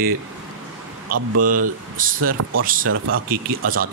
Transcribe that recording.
अब सिर्फ़ और सिर्फ हकीकी आज़ादी।